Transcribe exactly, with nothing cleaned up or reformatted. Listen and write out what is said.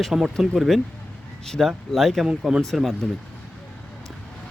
সমর্থন করবেন সেটা লাইক এবং কমেন্টসের মাধ্যমে।